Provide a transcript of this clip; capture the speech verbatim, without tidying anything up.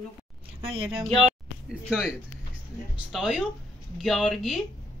Earam. Stoiu. Stoiu, Gheorghi.